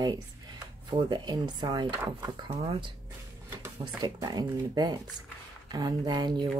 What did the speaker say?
For the inside of the card. We'll stick that in a bit, and then you